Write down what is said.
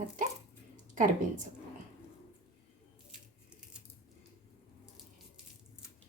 ಮತ್ತು ಕರ್ಬೇವಿನ ಸೊಪ್ಪು.